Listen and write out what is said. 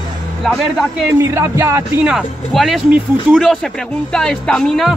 La verdad que mi rap ya atina. ¿Cuál es mi futuro? Se pregunta esta mina.